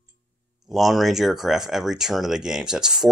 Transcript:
Long-range aircraft every turn of the game. So that's